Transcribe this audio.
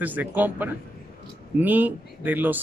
De compra ni de los